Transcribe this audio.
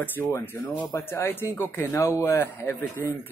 What you want, you know. But I think okay now everything.